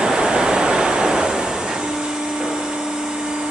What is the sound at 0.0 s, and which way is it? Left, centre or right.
Waves, centre.